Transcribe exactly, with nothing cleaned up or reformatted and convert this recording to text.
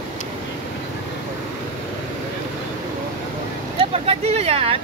એ Prakashji.